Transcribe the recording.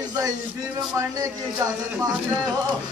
ज़ईफ़ी में मरने की इजाज़त मांग रहे हो।